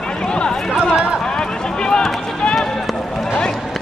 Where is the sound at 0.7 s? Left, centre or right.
Centre.